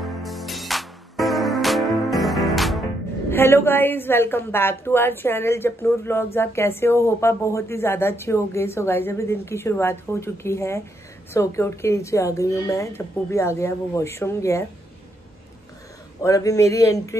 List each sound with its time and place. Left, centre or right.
0.2 s music: centre
3.3 s a woman's voice: centre
16.2 s a woman's voice: centre